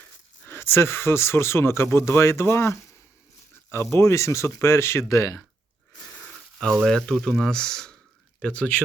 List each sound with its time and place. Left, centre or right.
0.4 s speech: left
3.9 s speech: left
6.8 s speech: centre